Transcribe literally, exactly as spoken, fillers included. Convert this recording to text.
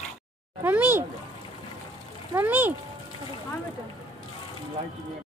Mummy mummy. हाँ बेटा।